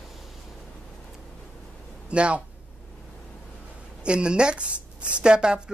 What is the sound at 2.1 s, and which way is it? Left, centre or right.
Speech, centre.